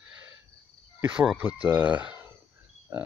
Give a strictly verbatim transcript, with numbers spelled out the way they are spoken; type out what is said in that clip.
Before I put the